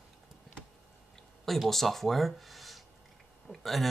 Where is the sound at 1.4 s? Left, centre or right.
Centre.